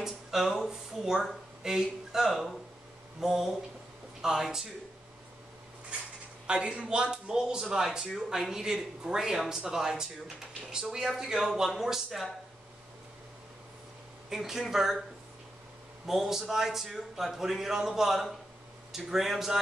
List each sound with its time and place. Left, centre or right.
0.0 s speech: centre
6.4 s a man's voice: centre
14.3 s a man's voice: centre
16.1 s a man's voice: centre